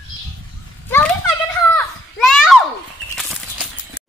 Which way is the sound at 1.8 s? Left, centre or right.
Centre.